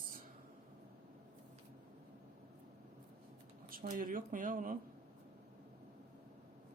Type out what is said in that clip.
Açma yeri yok mu ya onun?